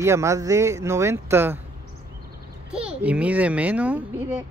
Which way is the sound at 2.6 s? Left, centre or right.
Centre.